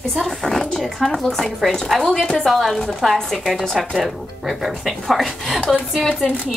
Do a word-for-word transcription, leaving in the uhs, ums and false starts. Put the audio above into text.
Is that a fridge? It kind of looks like a fridge. I will get this all out of the plastic. I just have to rip everything apart. But let's see what's in here.